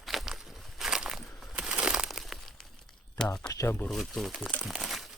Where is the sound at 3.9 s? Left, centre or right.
Centre.